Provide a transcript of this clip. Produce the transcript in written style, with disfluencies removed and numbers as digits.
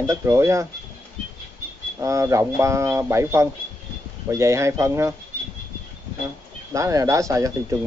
Tấc rưỡi ha, rộng 7 phân và dày 2 phân ha. Đá này là đá xài cho thị trường.